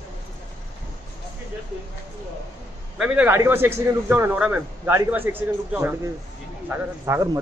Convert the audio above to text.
Ma'am इधर गाड़ी के पास एक सेकंड रुक जाओ ना। नोरा मैम गाड़ी के पास एक सेकंड रुक जाओ ना। सागर। सागर।